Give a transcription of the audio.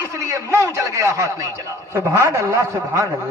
इसलिए मुंह जल गया, हाथ नहीं जला। सुभान अल्लाह, सुभान अल्लाह।